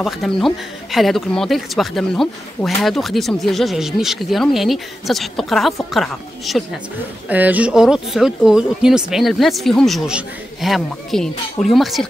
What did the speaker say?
واخده منهم بحال هذوك الموديل كنت واخده منهم، وهادو خديتهم ديال الدجاج، عجبني الشكل ديالهم، يعني تتحطوا قرعه فوق قرعه. شوفوا البنات، 2 اورو 9 72 البنات، فيهم جوج هما كاينين. واليوم أختي.